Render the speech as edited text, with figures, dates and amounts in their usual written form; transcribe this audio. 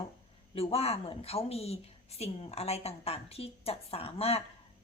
หรือว่าเหมือนเขามีสิ่งอะไรต่างๆ ที่จะสามารถ